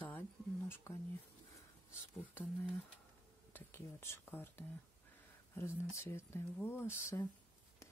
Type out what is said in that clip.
Немножко они спутанные. Такие вот шикарные разноцветные волосы.